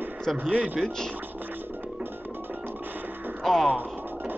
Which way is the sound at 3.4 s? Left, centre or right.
Centre.